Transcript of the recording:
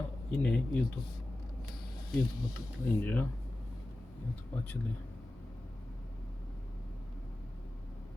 Yine YouTube'a tıklayınca YouTube açılıyor.